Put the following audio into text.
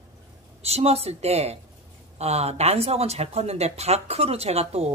심었을 때 난석은 잘 컸는데 바크로 제가 또